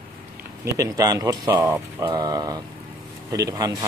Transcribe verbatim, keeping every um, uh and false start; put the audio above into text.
นี่เป็นการทดสอบเออ ผลิตภัณฑ์